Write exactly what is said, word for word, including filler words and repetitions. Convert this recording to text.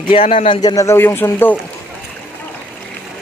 Kiana, nandyan na daw yung sundo.